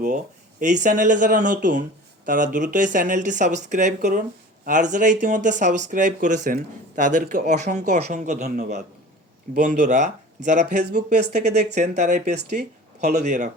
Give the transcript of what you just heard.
এই চ্যানেলে যারা নতুন তারা দ্রুত এই চ্যানেলটি সাবস্ক্রাইব করুন, আর যারা ইতিমধ্যে সাবস্ক্রাইব করেছেন তাদেরকে অসংখ্য অসংখ্য ধন্যবাদ। বন্ধুরা, যারা ফেসবুক পেজ থেকে দেখছেন তারা এই পেজটি ফলো দিয়ে রাখুন।